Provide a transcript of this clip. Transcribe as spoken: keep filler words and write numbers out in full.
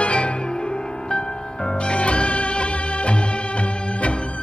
(no speech)